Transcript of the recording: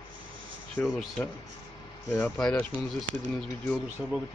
Şey olursa veya paylaşmamızı istediğiniz video olursa balık.